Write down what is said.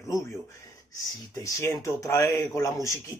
Rubio, si te siento otra vez con la musiquita.